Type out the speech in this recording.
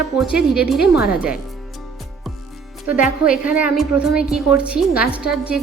পচে ধীরে ধীরে মারা যায়। তো দেখো, এখানে আমি প্রথমে কি করছি, গাছটার যে